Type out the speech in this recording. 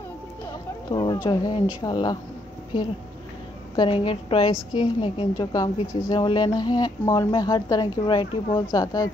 तो जो है इंशाल्लाह फिर करेंगे टॉयज़ की, लेकिन जो काम की चीज़ें वो लेना है। मॉल में हर तरह की वैरायटी बहुत ज़्यादा।